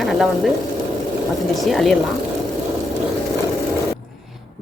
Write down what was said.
நல்லா வந்து மசிஞ்சிச்சு, அள்ளிடலாம்.